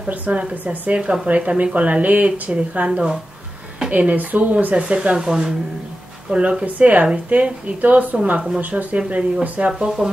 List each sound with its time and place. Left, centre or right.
0.1 s speech: right; by 5.5 s centre
6.3 s speech: right
9.7 s speech: centre